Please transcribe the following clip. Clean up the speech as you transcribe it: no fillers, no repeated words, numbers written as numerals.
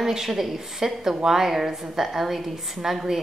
Make sure that you fit the wires of the LED snugly.